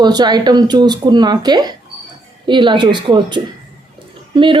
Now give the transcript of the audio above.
Item చూసుకున్నాకే ఇలా చూసుకోవచ్చు మీరు.